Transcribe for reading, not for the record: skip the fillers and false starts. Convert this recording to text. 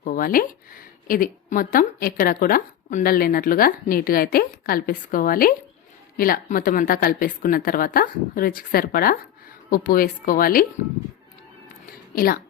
ఇది మొత్తం ఎక్కడ కూడా ఉండలేనట్లుగా నీట్గా అయితే కలిపేసుకోవాలి. ఇలా మొత్తం అంతా కలిపేసుకున్న తర్వాత రుచికి సరిపడా ఉప్పు వేసుకోవాలి. ఇలా.